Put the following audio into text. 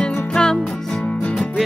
Comes.